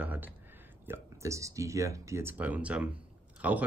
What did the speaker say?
Hat. Ja, das ist die hier, die jetzt bei unserem Raucher.